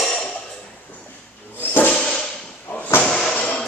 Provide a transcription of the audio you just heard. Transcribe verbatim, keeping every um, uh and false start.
I'll just.